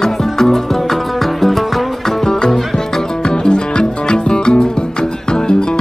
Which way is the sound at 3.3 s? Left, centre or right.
Left.